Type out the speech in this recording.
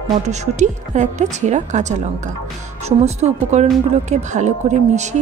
মটরশুঁটি আর একটা ছেঁড়া কাঁচা লঙ্কা। সমস্ত উপকরণগুলোকে ভালো করে মিশিয়ে।